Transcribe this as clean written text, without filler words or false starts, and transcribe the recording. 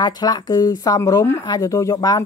ឆ្លាក់គឺសមរម្យអាចទទួលយកបាន។